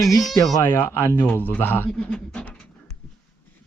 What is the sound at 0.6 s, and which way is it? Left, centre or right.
Speech, left.